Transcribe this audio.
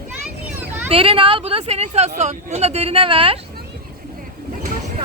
Derin al, bu da senin tason. Bunu da Derine ver.